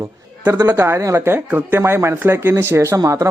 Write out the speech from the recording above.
ഇത്തരത്തിലുള്ള കാര്യങ്ങളൊക്കെ കൃത്യമായി മനസ്സിലാക്കിയതിന് ശേഷം മാത്രം.